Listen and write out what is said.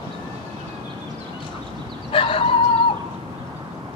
(no speech)